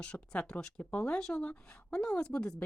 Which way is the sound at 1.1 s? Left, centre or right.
Centre.